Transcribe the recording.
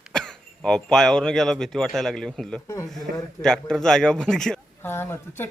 अहो, पायावरून गेला, भीती वाटायला लागली म्हणलं. ट्रॅक्टर जाग्यावर बंद केला. हा ना, ती.